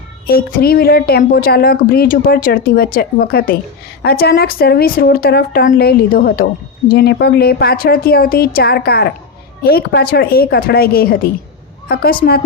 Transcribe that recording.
એક three wheeler tempo ચાલક bridge ઉપર ચડતી વખતે અચાનક સર્વિસ રોડ તરફ ટર્ન લઈ લીધો હતો, જેને પગલે પાછળથી આવતી ચાર કાર એક પાછળ એક અથડાઈ ગઈ હતી. અકસ્માત.